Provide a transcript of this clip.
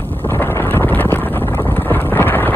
(no speech)